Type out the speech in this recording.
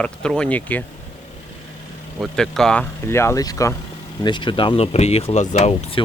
Парктроніки. Отака лялечка нещодавно приїхала з аукціону.